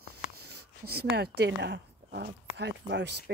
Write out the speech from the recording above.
I smell dinner. I've had roast beef.